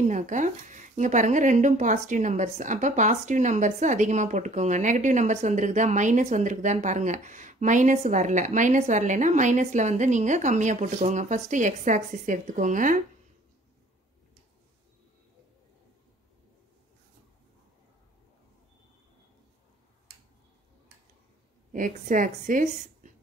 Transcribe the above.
இங்கே பாருங்கள், ரெண்டும் பாசிட்டிவ் நம்பர்ஸ். அப்போ பாசிட்டிவ் நம்பர்ஸ் அதிகமாக போட்டுக்கோங்க. நெகட்டிவ் நம்பர்ஸ் வந்திருக்குதா, மைனஸ் வந்திருக்குதான்னு பாருங்கள். மைனஸ் வரல. மைனஸ் வரலைன்னா மைனஸில் வந்து நீங்கள் கம்மியாக போட்டுக்கோங்க. First X axis எடுத்துக்கோங்க. X axis.